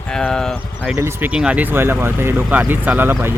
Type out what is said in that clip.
आयडली speaking आधीच व्हायला पाहिजे, हे डोकं आधीच चालायला पाहिजे.